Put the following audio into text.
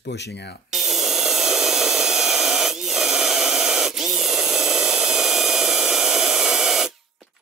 Bushing out.